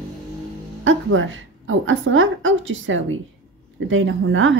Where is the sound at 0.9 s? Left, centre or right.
Right.